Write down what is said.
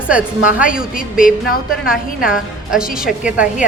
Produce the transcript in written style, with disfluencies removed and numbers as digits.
तसंच महायुतीत बेबनाव तर नाही ना, अशी शक्यताही.